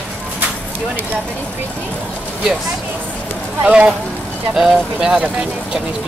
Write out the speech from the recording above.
You want a Japanese green tea? Yes. Hello. May I have a Japanese green